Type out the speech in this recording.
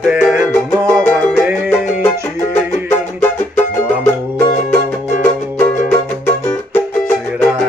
Eterno novamente. O amor será.